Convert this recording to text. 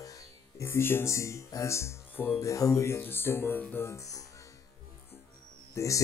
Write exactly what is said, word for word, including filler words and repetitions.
Efficiency. As for the hungry of the stomach, the the.